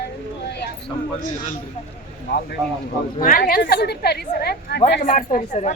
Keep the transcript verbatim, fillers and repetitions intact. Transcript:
Mall ಹೆಂಗ್ ತೆಗ್ದಿರ್ತಾರ್ರಿ sir? ಮಾಡ್ತೇವ್ರಿ sir.